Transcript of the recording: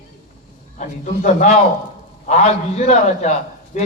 आणि तुमचं नाव आज विजयनगराच्या.